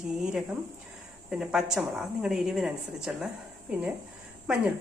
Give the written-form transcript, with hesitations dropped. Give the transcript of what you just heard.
ജീരകം, പിന്നെ പച്ചമുളക് നിങ്ങളുടെ എരിവിനനുസരിച്ചുള്ള, പിന്നെ മഞ്ഞൾ.